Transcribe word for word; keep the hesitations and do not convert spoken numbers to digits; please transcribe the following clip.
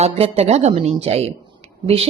జాగ్రత్తగా గమనించాయి. విషయం.